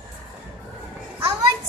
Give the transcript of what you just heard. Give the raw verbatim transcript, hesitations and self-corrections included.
I want.